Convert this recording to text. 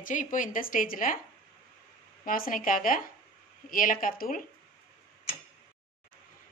இப்போ இந்த ஸ்டேஜில் வாசனைக்காக ஏலக்காய் தூள்.